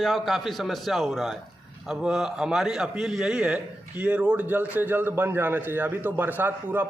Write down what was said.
यहाँ काफ़ी समस्या हो रहा है। अब हमारी अपील यही है कि ये रोड जल्द से जल्द बन जाना चाहिए। अभी तो बरसात पूरा।